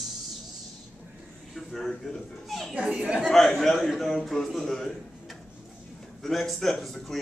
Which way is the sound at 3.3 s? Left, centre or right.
Centre.